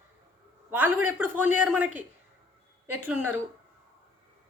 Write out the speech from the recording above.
వాళ్ళు కూడా ఎప్పుడు ఫోన్ చేయరు మనకి, ఎట్లున్నారు.